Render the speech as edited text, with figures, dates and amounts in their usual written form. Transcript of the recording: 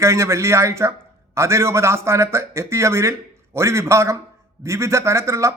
കഴിഞ്ഞ വെള്ളിയാഴ്ച അതിരൂപത ആസ്ഥാനത്ത് എത്തിയവരിൽ ഒരു വിഭാഗം വിവിധ തരത്തിലുള്ള